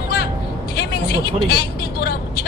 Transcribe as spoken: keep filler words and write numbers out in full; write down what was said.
태맹생이 뱅뱅 돌아붙여.